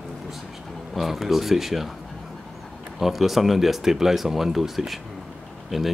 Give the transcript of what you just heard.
Dosage, yeah. Because sometimes they are stabilized on one dosage, and then.